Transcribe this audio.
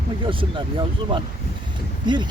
Mı görsünler ya o zaman bir.